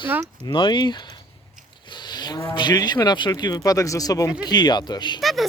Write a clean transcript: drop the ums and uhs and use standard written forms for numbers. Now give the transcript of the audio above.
No. No i wzięliśmy na wszelki wypadek ze sobą kija też. Tata.